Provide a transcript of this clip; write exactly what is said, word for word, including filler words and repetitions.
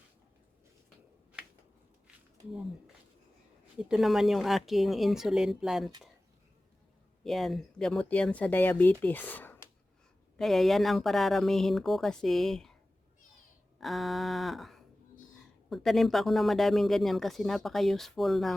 Ayan. Ito naman yung aking insulin plant. Yan, gamot yan sa diabetes. Kaya yan ang pararamihin ko kasi uh, magtanim pa ako ng madaming ganyan kasi napaka-useful ng